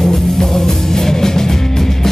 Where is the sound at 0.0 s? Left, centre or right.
Centre.